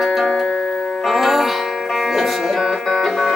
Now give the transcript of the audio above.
Oh. Yes, sir.